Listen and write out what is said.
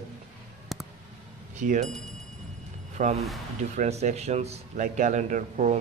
Here from different sections like calendar, Chrome.